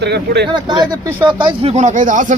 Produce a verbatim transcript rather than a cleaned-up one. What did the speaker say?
नाही, काय ते पिशव्या काहीच फेकू नका इथं असं.